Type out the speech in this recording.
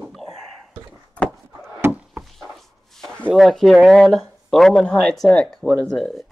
Good luck here, and Bowman High Tech. What is it?